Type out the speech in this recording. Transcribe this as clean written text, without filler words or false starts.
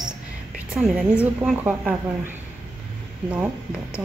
Putain, mais la mise au point, quoi. Ah, voilà. Non, bon, tant.